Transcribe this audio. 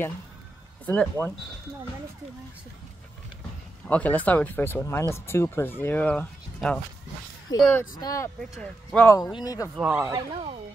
Isn't it 1? No, -2, -2. Okay, let's start with the first one. -2 plus 0. Oh. Dude, stop, Richard. Bro, we need a vlog. I know.